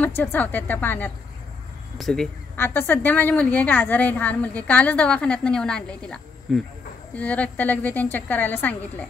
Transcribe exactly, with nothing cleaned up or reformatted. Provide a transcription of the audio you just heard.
मच्छर चावतात त्या पाण्यात. स्थिती? आता सध्या माझी मुलगी एक आजार आहे, लहान मुलगी, कालच दवाखान्यातनं नेऊन आणलंय तिला. हं. तिचं रक्त लघवी त्यांनी चेक करायला सांगितलंय.